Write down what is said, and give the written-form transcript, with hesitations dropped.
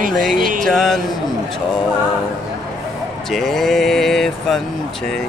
你珍藏這份情。